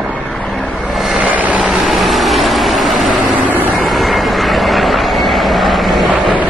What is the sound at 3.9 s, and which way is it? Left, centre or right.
Vehicle, centre.